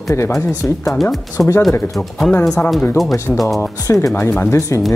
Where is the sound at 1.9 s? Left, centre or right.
Centre.